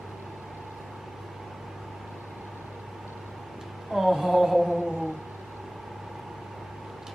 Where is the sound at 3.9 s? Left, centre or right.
Centre.